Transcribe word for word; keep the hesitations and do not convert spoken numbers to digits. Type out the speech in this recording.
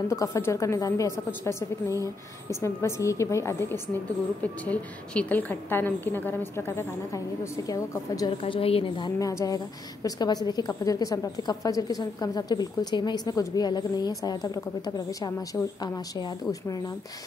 तो कफ ज्वर का निदान भी ऐसा कुछ स्पेसिफिक नहीं है, इसमें बस ये कि भाई अधिक स्निग्ध, गुरु, पिच्छिल, शीतल, खट्टा, नमकीन अगर हम इस प्रकार का खाना खाएंगे तो उससे क्या होगा, कफ ज्वर का जो है ये निदान में आ जाएगा। फिर उसके बाद से देखिए कफ ज्वर की संप्राप्ति, कफ ज्वर की संप्राप्ति बिल्कुल सेम है, इसमें कुछ भी अलग नहीं है। सयाता प्रकोपिता प्रवेश आमाशय आमाशयाद उष्णनाम।